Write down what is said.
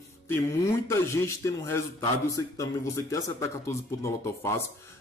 Tem muita gente tendo um resultado. Eu sei que também você quer acertar 14 pontos na Lotofácil.